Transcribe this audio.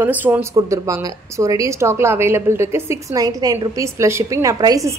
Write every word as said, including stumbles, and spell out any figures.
வந்து ஸ்டோன்ஸ் கொடுத்துருப்பாங்க. So ready ஸ்டாக்கில் அவைலபிள் இருக்குது. Six ninety nine rupees plus shipping. நான் ப்ரைஸஸ்.